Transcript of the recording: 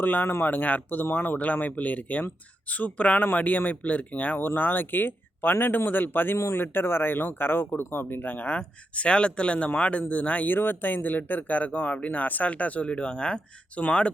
பொருளான மாடுங்க. அற்புதமான உடல் அமைப்பில் இருக்குது. சூப்பரான மடி அமைப்பில் இருக்குங்க. ஒரு நாளைக்கு 12 முதல் 13 லிட்டர் வரையிலும் கறவை கொடுக்கும் அப்படின்றாங்க. சேலத்தில் இந்த மாடு இருந்ததுன்னா 25 லிட்டர் கறக்கும் அப்படின்னு அசால்ட்டாக சொல்லிவிடுவாங்க. ஸோ மாடு.